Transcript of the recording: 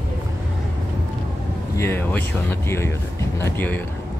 耶，我喜欢的第二月台，停在第二月台。